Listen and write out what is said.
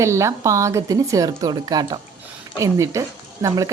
ഇതെല്ലാം പാകത്തിന് ചേർത്ത് കൊടുക്കുക കേട്ടോ. എന്നിട്ട് നമ്മൾ